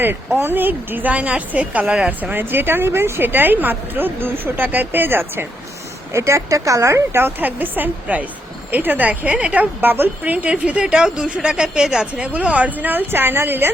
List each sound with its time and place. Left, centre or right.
0.3 s a woman's voice: right
1.1 s a woman's voice: right
2.3 s speech: right
6.1 s a woman's voice: right
7.1 s a woman's voice: right
10.7 s a woman's voice: right
12.3 s a woman's voice: right
13.1 s speech: right